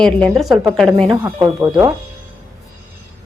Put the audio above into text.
ಇರಲಿ ಅಂದರೆ ಸ್ವಲ್ಪ ಕಡಿಮೆನೂ ಹಾಕ್ಕೊಳ್ಬೋದು.